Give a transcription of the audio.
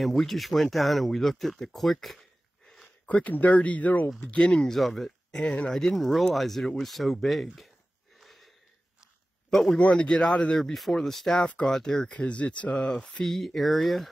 And we just went down and we looked at the quick and dirty little beginnings of it. And I didn't realize that it was so big. But we wanted to get out of there before the staff got there because it's a fee area.